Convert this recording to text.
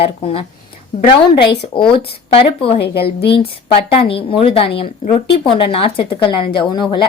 இருக்குங்க. Brown rice, oats, பருப்பு வகைகள், பீன்ஸ், பட்டாணி, முழு தானியம், ரொட்டி போன்ற நார்ச்சத்துக்கள் நிறைஞ்ச உணவுகளை